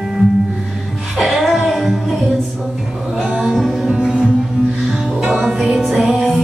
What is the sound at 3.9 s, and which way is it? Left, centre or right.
Music, centre.